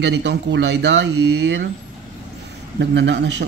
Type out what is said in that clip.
Ganito ang kulay dahil nagnana na siya.